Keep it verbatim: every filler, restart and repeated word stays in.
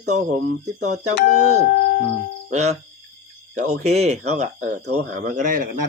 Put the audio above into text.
ต่อผมติดต่อเจ้าเนอ อืม เออ ก็โอเคเขาก็เออโทรหามันก็ได้แล้วก็นัด